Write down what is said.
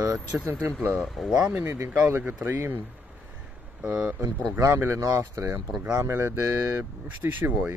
Ce se întâmplă? Oamenii, din cauza că trăim în programele noastre, în programele de, știți și voi,